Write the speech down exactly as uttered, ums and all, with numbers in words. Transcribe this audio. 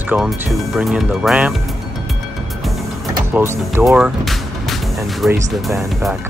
Going to bring in the ramp, close the door, and raise the van back.